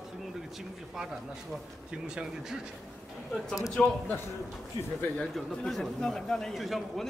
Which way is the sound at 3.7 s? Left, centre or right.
Left.